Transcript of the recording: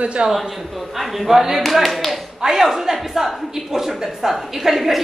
Сначала. А, нет, тот. Каллиграфия. А я уже написала, и почерк написала, и каллиграфия.